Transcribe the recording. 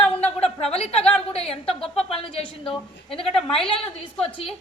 ఉన్నా కూడా ప్రవళిక గారు కూడా ఎంత గొప్ప పనులు చేసిందో. ఎందుకంటే మహిళలను తీసుకొచ్చి.